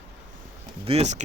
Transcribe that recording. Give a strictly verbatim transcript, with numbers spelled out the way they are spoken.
Диски.